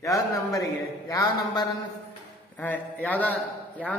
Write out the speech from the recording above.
ಯಾವ ನಂಬರಿಗೆ ಯಾವ ನಂಬರನ್ನು ಯಾವ.